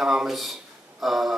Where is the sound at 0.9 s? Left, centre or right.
Centre.